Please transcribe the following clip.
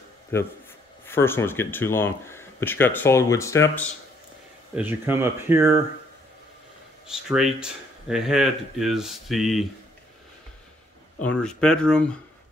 The first one was getting too long, but you got solid wood steps. As you come up here, straight ahead is the owner's bedroom.